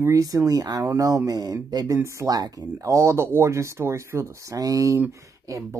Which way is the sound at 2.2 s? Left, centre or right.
Right.